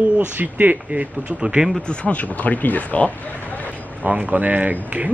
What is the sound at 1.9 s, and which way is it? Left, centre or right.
Speech, left.